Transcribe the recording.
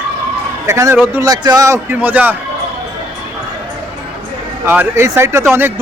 এখানে রোদ্দুর লাগছে, আহ কি মজা। আর এই সাইডটাতে অনেক।